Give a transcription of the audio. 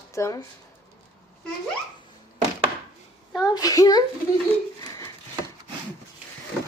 Yaptım. Ne yapıyorsun?